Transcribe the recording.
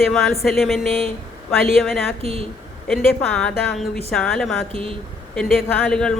വാത്സല്യം എന്നെ വലിയവനാക്കി, എന്റെ പാത അങ്ങ് വിശാലമാക്കി, എന്റെ കാലുകൾ.